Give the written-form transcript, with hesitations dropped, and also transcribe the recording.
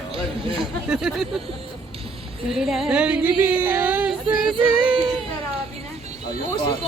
Deliler gibi özledim.